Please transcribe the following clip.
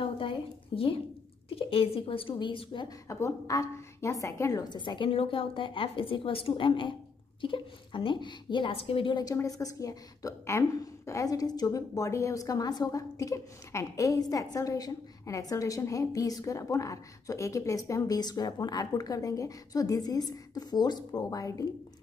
होता है ये, ठीक है, A is equals to v square upon r। यहाँ सेकेंड लॉ से, सेकेंड लॉ क्या होता है, F is equals to ma, ठीक है, हमने ये लास्ट के वीडियो लेक्चर में डिस्कस किया है। तो m तो as it is जो भी बॉडी है उसका मास होगा, ठीक है, and a is the acceleration, and acceleration है v square upon r। So a के प्लेस पे हम v square upon r put कर देंगे। So this is the force providing।